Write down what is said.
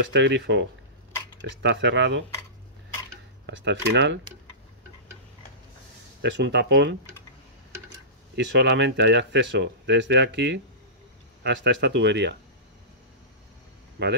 Este grifo está cerrado hasta el final, es un tapón y solamente hay acceso desde aquí hasta esta tubería, ¿vale?